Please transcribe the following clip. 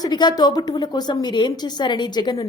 తోబుట్టువుల కోసం మీరేం చేశారని జగన్.